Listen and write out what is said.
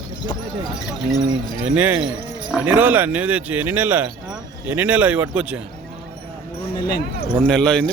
ఎన్ని రోజులు అన్నీ తెచ్చి? ఎన్ని నెలలు అవి పట్టుకొచ్చి? 2 నెలలు అయింది. 2 నెలలు అయింది.